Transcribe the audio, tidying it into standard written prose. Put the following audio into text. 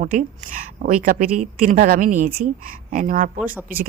মোটামুটি ওই কাপেরই 3 ভাগ আমি নিয়েছি। নেওয়ার পর সব কিছুকে।